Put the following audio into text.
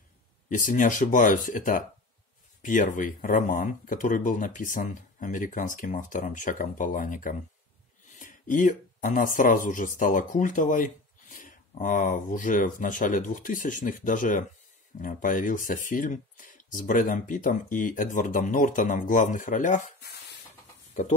Если не ошибаюсь, это первый роман, который был написан американским автором Чаком Палаником. И она сразу же стала культовой. Уже в начале 2000-х даже появился фильм с Брэдом Питтом и Эдвардом Нортоном в главных ролях, который